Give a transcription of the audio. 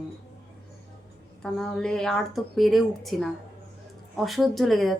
তা না হলে আর তো পেরে উঠছি না, অসহ্য লেগে যাচ্ছে।